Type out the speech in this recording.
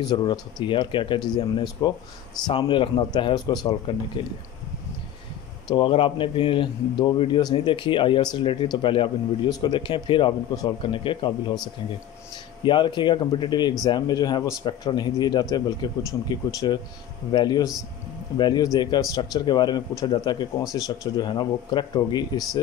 ज़रूरत होती है और क्या क्या चीज़ें हमने इसको सामने रखना होता है उसको सॉल्व करने के लिए। तो अगर आपने फिर दो वीडियोस नहीं देखी IR से रिलेटेड, तो पहले आप इन वीडियोस को देखें, फिर आप इनको सॉल्व करने के काबिल हो सकेंगे। याद रखिएगा, कॉम्पिटिटिव एग्ज़ाम में जो है वो स्पेक्ट्रा नहीं दिए जाते, बल्कि कुछ उनकी कुछ वैल्यूज़ देकर स्ट्रक्चर के बारे में पूछा जाता है कि कौन सी स्ट्रक्चर जो है ना वो करेक्ट होगी इस।